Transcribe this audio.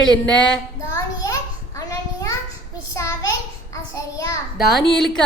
என்ன? தானியேல், அனனியா, மீஷாவேல், அசரியா. தானியேலுக்கு.